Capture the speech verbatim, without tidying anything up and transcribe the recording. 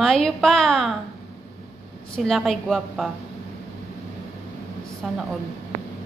Maayo pa sila kay gwapa. Sana all.